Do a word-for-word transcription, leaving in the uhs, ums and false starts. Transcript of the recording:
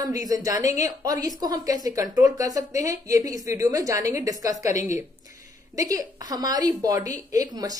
हम रीजन जानेंगे और इसको हम कैसे कंट्रोल कर सकते हैं ये भी इस वीडियो में जानेंगे, डिस्कस करेंगे। देखिए, हमारी बॉडी एक मशीन।